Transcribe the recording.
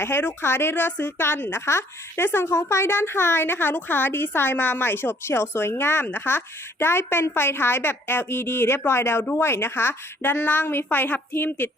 ให้ลูกค้าได้เลือกซื้อกันนะคะ ในส่วนของไฟด้านท้ายนะคะ ลูกค้าดีไซน์มาใหม่โฉบเฉี่ยวสวยงามนะคะ ได้เป็นไฟท้ายแบบ LED เรียบร้อยแล้วด้วยนะคะ ด้านล่างมีไฟทับทิมติด